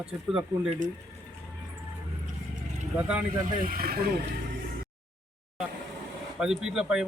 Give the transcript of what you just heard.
చెట్లు తక్కువ ఉండేవి. గతానికంటే ఇప్పుడు 10 ఫీట్ల పై.